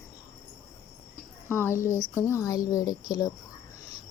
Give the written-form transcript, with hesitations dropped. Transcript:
Oil వేసుకొని oil వేడెక్కేలోపు.